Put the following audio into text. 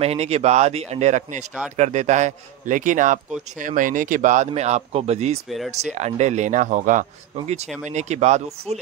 महीने के बाद ही अंडे रखने स्टार्ट कर देता है, लेकिन आपको 6 महीने के बाद में आपको बजीज पैरट से अंडे लेना होगा, क्योंकि 6 महीने के बाद वो फुल।